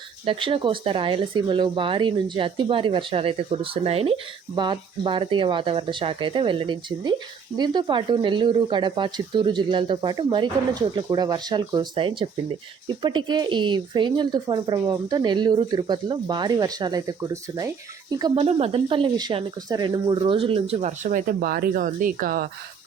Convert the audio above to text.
దక్షిణ కోస్తా రాయలసీమలో భారీ నుంచి అతి భారీ వర్షాలు అయితే కురుస్తున్నాయని భారతీయ వాతావరణ శాఖ అయితే వెల్లడించింది. దీంతో పాటు నెల్లూరు, కడప, చిత్తూరు జిల్లాలతో పాటు మరికొన్ని చోట్ల కూడా వర్షాలు కురుస్తాయని చెప్పింది. ఇప్పటికే ఈ ఫెంగల్ తుఫాను ప్రభావంతో నెల్లూరు, తిరుపతిలో భారీ వర్షాలు అయితే కురుస్తున్నాయి. ఇంకా మనం మదనపల్లి విషయానికి వస్తే 2-3 రోజుల నుంచి వర్షం అయితే భారీగా ఉంది. ఇక